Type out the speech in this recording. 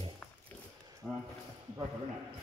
Impressive, isn't it?